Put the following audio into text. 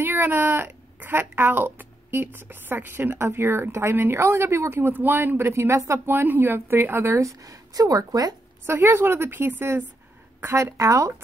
You're gonna cut out each section of your diamond. You're only gonna be working with one, but if you mess up one, you have three others to work with. So here's one of the pieces cut out.